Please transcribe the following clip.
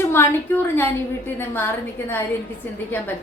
മണിക്കൂർ ഞാൻ ഈ വീട്ടിൽ നിന്ന് മാറി നിൽക്കുന്ന കാര്യം എനിക്ക് ചിന്തിക്കാൻ പറ്റും.